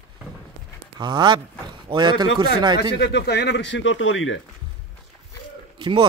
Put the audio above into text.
Ha, Oyatul Kursini ayting. Ashada to'xta, yana bir kishini tortib olinglar. Kim bor?